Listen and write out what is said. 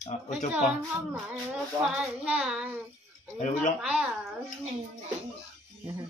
Ua tsaug pog.